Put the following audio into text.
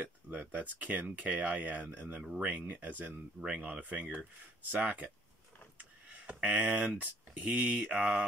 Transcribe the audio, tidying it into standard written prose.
That's Kin, Kin, and then ring, as in ring on a finger, Sackett. And he